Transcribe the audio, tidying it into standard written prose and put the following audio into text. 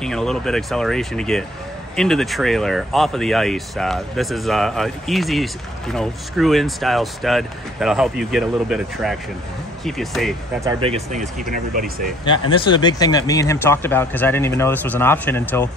And a little bit of acceleration to get into the trailer, off of the ice. This is an easy, screw-in style stud that'll help you get a little bit of traction, keep you safe. That's our biggest thing, is keeping everybody safe. Yeah, and this is a big thing that me and him talked about, because I didn't even know this was an option until